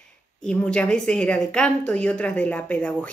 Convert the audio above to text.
Y muchas veces era de canto y otras de la pedagogía.